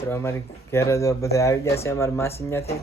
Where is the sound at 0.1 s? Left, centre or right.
Centre.